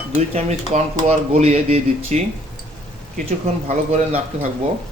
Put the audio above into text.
2 চামচ কর্নফ্লাওয়ার গলিয়ে দিয়ে দিচ্ছি। কিছুক্ষণ ভালো করে নাড়তে থাকবো।